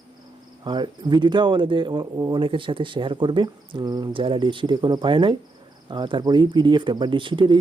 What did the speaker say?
আর ভিডিওটাও অনেকের সাথে শেয়ার করবে যারা ডেটশিট এখনও পায় নাই। তারপর এই পিডিএফটা বা ডেটশিটের এই